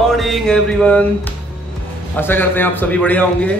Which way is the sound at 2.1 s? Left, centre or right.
Centre.